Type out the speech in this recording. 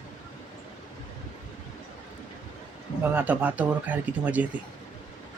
बघा आता भातावर खायला किती मजा येते.